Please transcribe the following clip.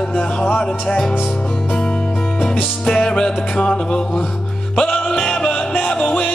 And their heart attacks. They stare at the carnival, but I'll never, never win.